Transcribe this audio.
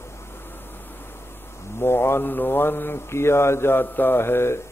मुअन्वन किया जाता है।